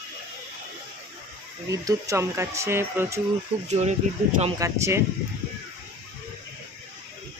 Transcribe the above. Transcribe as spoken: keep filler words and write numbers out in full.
বিদ্যুৎ চমকাচ্ছে প্রচুর, খুব জোরে বিদ্যুৎ চমকাচ্ছে।